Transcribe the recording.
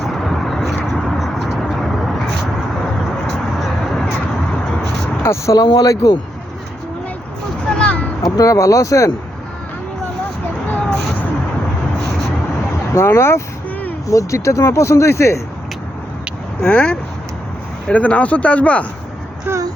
আসসালামু আলাইকুম। আপনারা ভালো আছেন? রানাফ, মসজিদটা তোমার পছন্দ হয়েছে? হ্যাঁ, এটাতে নামাজ পড়তে আসবা? হ্যাঁ।